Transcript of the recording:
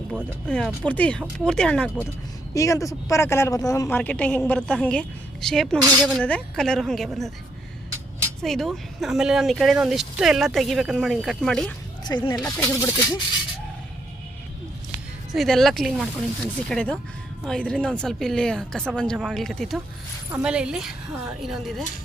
ಆಗ್ಬೋದು, ಪೂರ್ತಿ ಪೂರ್ತಿ ಹಣ್ಣಾಗ್ಬೋದು. ಈಗಂತೂ ಸೂಪರಾಗಿ ಕಲರ್ ಬರ್ತದೆ. ಮಾರ್ಕೆಟ್ನಾಗ ಹೆಂಗೆ ಬರುತ್ತೆ ಹಾಗೆ ಶೇಪ್ನು ಹಾಗೆ ಬಂದಿದೆ, ಕಲರು ಹಾಗೆ ಬಂದಿದೆ. ಸೊ ಇದು ಆಮೇಲೆ ನಾನು ಈ ಕಡೆದು ಒಂದಿಷ್ಟು ಎಲ್ಲ ತೆಗಿಬೇಕಂತ ಮಾಡೀನಿ ಕಟ್ ಮಾಡಿ. ಸೊ ಇದನ್ನೆಲ್ಲ ತೆಗೆದು ಬಿಡ್ತೀನಿ. ಸೊ ಇದೆಲ್ಲ ಕ್ಲೀನ್ ಮಾಡ್ಕೊಂಡಿನಿ ಫ್ರೆಂಡ್ಸ್ ಈ ಕಡೆದು. ಇದರಿಂದ ಒಂದು ಸ್ವಲ್ಪ ಇಲ್ಲಿ ಕಸ ಬಂದು ಜಮಾ ಆಗ್ಲಿಕತ್ತಿತ್ತು. ಆಮೇಲೆ ಇಲ್ಲಿ ಇನ್ನೊಂದಿದೆ.